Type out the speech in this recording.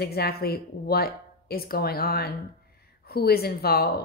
Exactly what is going on, who is involved.